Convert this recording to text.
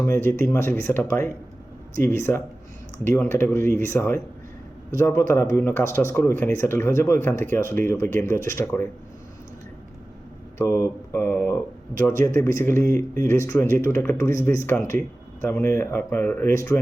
যে 3 মাসের ভিসাটা পায়, ই ভিসা, D1 ক্যাটাগরির ই ভিসা হয়। যাওয়ার পর তারা বিভিন্ন কাজ টাজ করে ওইখানেই সেটেল হয়ে যাবে, ওইখান থেকে আসলে ইউরোপে গেম দেওয়ার চেষ্টা করে। তো জর্জিয়াতে বেসিক্যালি রেস্টুরেন্ট, যেহেতু এটা একটা tourist base country, তার মানে আপনার রেস্টুরেন্ট।